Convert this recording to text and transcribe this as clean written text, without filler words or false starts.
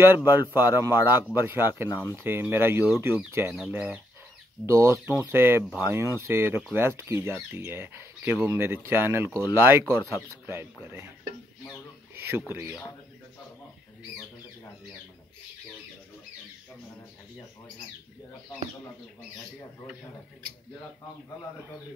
Bird farm वाड़ा अकबर शाह के नाम से मेरा यूट्यूब चैनल है। दोस्तों से, भाइयों से रिक्वेस्ट की जाती है कि वो मेरे चैनल को लाइक और सब्सक्राइब करें। शुक्रिया।